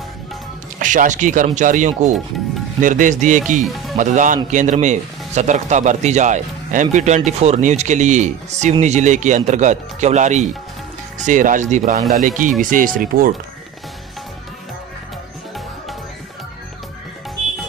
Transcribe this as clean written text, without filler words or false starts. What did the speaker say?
शासकीय कर्मचारियों को निर्देश दिए कि मतदान केंद्र में सतर्कता बरती जाए। MP 24 news के लिए सिवनी जिले के अंतर्गत केवलारी से राजदीप राहंगडाले की विशेष रिपोर्ट।